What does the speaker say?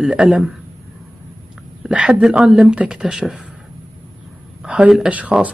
الألم. لحد الآن لم تكتشف هاي الأشخاص.